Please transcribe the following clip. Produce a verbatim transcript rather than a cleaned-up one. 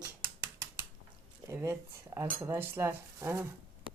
Evet arkadaşlar. Ha.